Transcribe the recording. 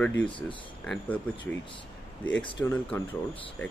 Produces and perpetuates the external controls.